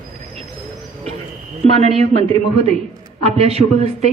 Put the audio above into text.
माननीय मंत्री महोदय, आपल्या शुभ हस्ते.